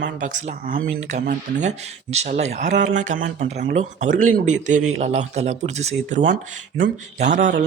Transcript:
Comment பாக்ஸில் ஆமீன்னு comment பண்ணுங்கள். இன்ஷா அல்லாஹ் யார் யாரெல்லாம் கமெண்ட் பண்ணுறாங்களோ அவர்களினுடைய தேவைகள் அல்லாஹ் தஆலா பூர்த்தி செய்து தருவான். இன்னும் யார் யாரெல்லாம்